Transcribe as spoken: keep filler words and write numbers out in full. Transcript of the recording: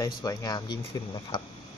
ได้สวยงามยิ่งขึ้นนะครับ